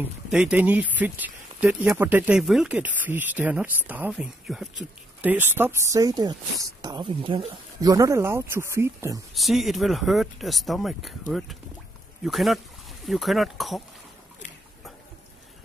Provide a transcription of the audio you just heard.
They need fish. Yeah, but they will get fish. They are not starving. You have to. They stop say they are starving. Then you are not allowed to feed them. See, it will hurt their stomach. Hurt. You cannot call.